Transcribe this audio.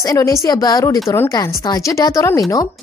Indonesia baru diturunkan setelah jeda turun minum.